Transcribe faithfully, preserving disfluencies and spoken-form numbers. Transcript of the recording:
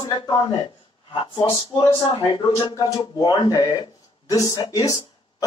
Electron है। Phosphorus और hydrogen का जो बॉन्ड है, this is.